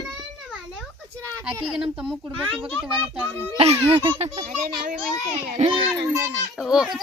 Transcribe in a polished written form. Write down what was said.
ಆಕಿಗೆ ನಮ್ಮ ತಮ್ಮ ಕೊಡ್ಬೇಕು ಕೊಡ್ಬೇಕಂತ ಒಲ್ಲತ್ತಾಳ್ರಿ. ಓ.